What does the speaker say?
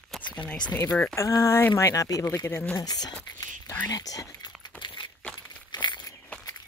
It's like a nice neighbor. I might not be able to get in this. Darn it.